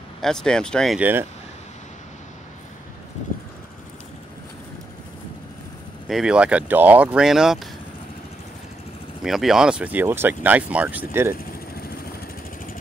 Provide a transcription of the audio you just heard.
That's damn strange, ain't it? Maybe like a dog ran up. I mean, I'll be honest with you, it looks like knife marks that did it.